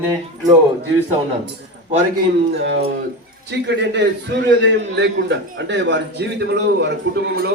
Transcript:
లో జీవిస్తూ ఉన్నారు. వారికి చీకటి అంటే సూర్యోదయం లేకుండా, అంటే వారి జీవితంలో, వారి కుటుంబంలో.